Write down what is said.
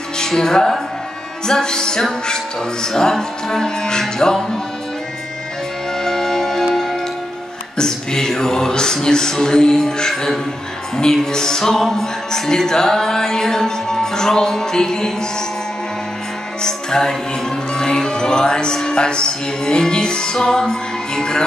Вчера, за все, что завтра ждем. С берез не слышен, невесом слетает желтый лист. Старинный вальс, осенний сон играет.